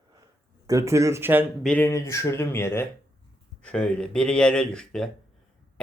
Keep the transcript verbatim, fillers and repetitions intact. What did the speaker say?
Götürürken birini düşürdüm yere. Şöyle biri yere düştü.